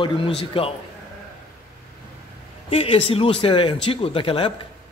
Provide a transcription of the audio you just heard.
Musical. E esse lustre é antigo, daquela época?